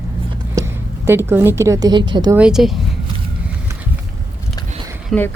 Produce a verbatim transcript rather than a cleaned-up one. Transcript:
તડકો નીકળ્યો તે હેરખે ધોવાઈ જાય ને.